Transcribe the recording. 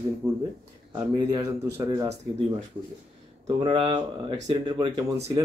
দিন পূর্বে, আর মেহেদী হাসান তুষারের আজ থেকে 2 মাস পূর্বে। তো ওনারা অ্যাক্সিডেন্টের পরে কেমন ছিলেন?